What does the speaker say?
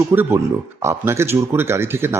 করে বলল, আপনাকে জোর করে গাড়ি থেকে।